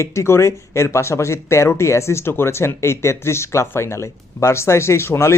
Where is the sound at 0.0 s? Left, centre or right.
Left.